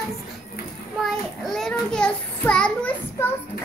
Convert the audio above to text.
My little girl's friend was supposed to